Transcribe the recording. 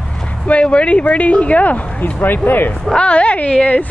Wait, where did he go? He's right there. Oh, there he is.